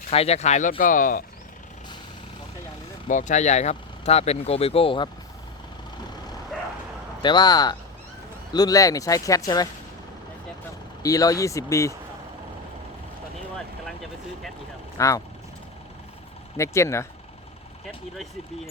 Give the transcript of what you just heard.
ใครจะขายรถก็ บอกชายใหญ่ครับ ถ้าเป็นโกเบโก้ครับ แต่ว่ารุ่นแรกนี่ใช้ Cat ใช่ไหม ใช้ Cat ครับ E 120 B ตอนนี้ว่ากำลังจะไปซื้อ Cat อีกครับ อ้าว Next Gen เหรอ Cat E 110 B.